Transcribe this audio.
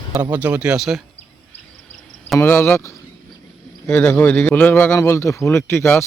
আর প্রজাপতি আছে। আমরা যাওয়া যাক। এই দেখো, এদিকে ফুলের বাগান বলতে ফুল একটি গাছ।